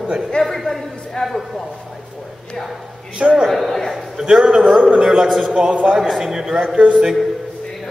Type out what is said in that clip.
Everybody who's ever qualified for it. Yeah. Sure. If they're in the room and they're Lexus qualified or senior directors, they.